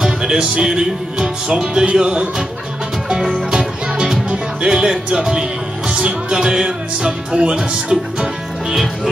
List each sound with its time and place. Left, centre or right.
0.0 s music: centre
3.4 s music: centre
4.3 s speech: centre